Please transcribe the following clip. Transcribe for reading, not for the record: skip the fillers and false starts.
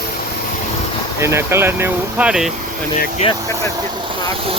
એના કલરને એવું ઉખાડી અને ગેસ કટરથી ટૂંકમાં આખું.